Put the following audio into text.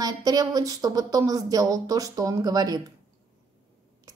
Требовать, чтобы Томас сделал то, что он говорит.